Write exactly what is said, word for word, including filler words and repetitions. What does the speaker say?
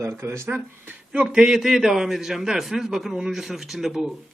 Arkadaşlar. Yok, T Y T'ye devam edeceğim dersiniz. Bakın, onuncu sınıf içinde bu.